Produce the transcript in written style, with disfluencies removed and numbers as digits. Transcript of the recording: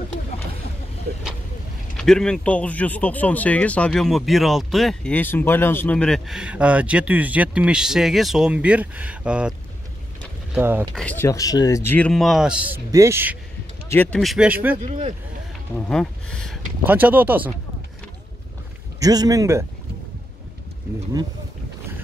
1998, объему 1.6, ээсинин байланыш номери 778 11, так, жакшы, 25 75пи? Ага. Канча деп атасың? 100 миңби?